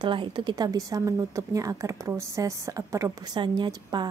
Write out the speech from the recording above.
Setelah itu kita bisa menutupnya agar proses perebusannya cepat.